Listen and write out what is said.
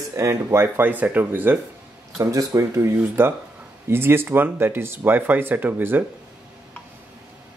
And Wi-Fi setup wizard. So I'm just going to use the easiest one, that is Wi-Fi setup wizard.